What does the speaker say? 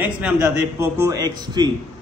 Next में हम जाते हैं पोको X3।